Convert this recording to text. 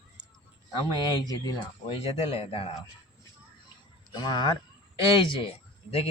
আমি এই যে দিলাম, ওই যে দিলে, দাঁড়াও তোমার এই যে দেখি।